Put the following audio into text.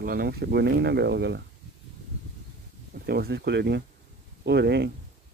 Ela não chegou nem na gaiola, galera. Tem bastante coleirinha. Porém,